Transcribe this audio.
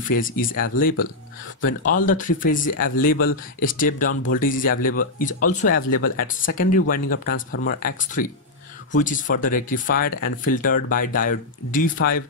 Phase is available. When all the three phases available, a step down voltage is also available at secondary winding of transformer X3, which is further rectified and filtered by diode D5.